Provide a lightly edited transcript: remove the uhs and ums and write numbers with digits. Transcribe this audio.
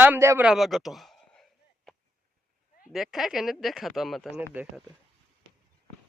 આમ દેવરા ભગતો દેખાય કે નથી દેખાતો? આમાં તો નથી દેખાતો.